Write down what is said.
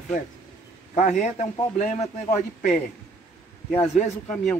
Flex. Carreta é um problema com negócio de pé. Que às vezes o caminhão.